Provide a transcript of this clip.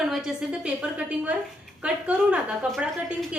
बनवायची असेल तर पेपर कटिंगवर कट करू नका. कपडा कटिंग.